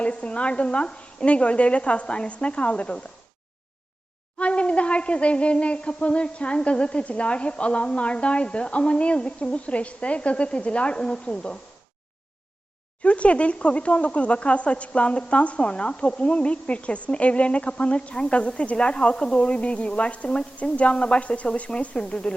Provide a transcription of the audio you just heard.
Müdahalesinin ardından İnegöl Devlet Hastanesi'ne kaldırıldı. Pandemide herkes evlerine kapanırken gazeteciler hep alanlardaydı ama ne yazık ki bu süreçte gazeteciler unutuldu. Türkiye'de ilk Covid-19 vakası açıklandıktan sonra toplumun büyük bir kesimi evlerine kapanırken gazeteciler halka doğru bilgiyi ulaştırmak için canla başla çalışmayı sürdürdüler.